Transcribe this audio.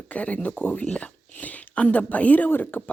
இருக்கார் இந்த கோவிலில். அந்த பைரவருக்கு.